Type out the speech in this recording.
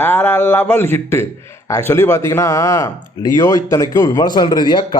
வேற level hit. Actually பார்த்தீங்கன்னா Leo இத்தனைக்கும் விமர்சன ரீதியாக.